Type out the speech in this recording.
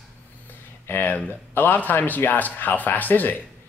And a lot of times you ask, how fast is it?